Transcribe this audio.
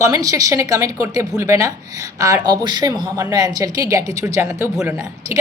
Comment সেকশনে comment করতে ভুলবে না, আর অবশ্যই মহামান্য অ্যাঞ্জেলকে গ্র্যাটিটিউড জানাতেও ভুলো না, ঠিক।